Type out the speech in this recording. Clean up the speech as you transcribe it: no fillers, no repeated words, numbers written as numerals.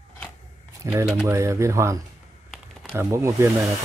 Đây là 10 viên hoàn. Mỗi một viên này là.